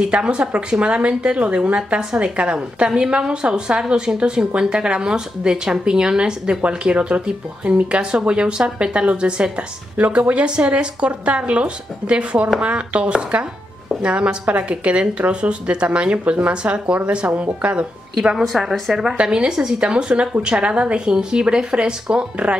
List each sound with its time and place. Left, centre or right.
0.1 s speech: right
18.4 s a woman's voice: centre
19.2 s speech: centre